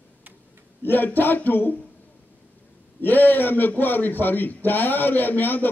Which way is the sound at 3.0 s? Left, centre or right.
Left.